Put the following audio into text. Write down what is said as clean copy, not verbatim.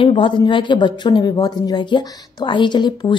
भी बहुत एंजॉय किया, बच्चों ने भी बहुत एंजॉय किया। तो आइए चलिए पूछ।